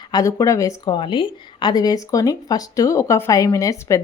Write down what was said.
అది కూడా వేసుకోవాలి. అది వేసుకొని ఫస్ట్ ఒక 5 మినిట్స్.